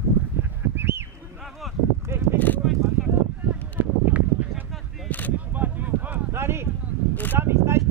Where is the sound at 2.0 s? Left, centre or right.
Right.